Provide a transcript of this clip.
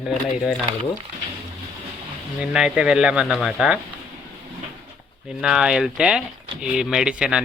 2024. నిన్న అయితే వెళ్ళామన్నమాట. నిన్న వెళ్తే ఈ మెడిసిన్.